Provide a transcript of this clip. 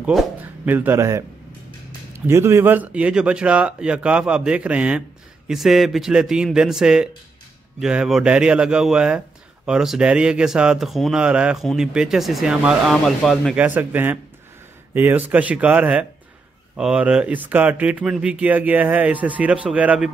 को मिलता रहे। जी तो व्यूअर्स, ये जो बछड़ा या काफ आप देख रहे हैं, इसे पिछले 3 दिन से जो है वो डायरिया लगा हुआ है और उस डायरिया के साथ खून आ रहा है, खूनी पेचस इसे हम आम अल्फाज में कह सकते हैं, ये उसका शिकार है और इसका ट्रीटमेंट भी किया गया है, इसे सिरप्स वगैरह भी।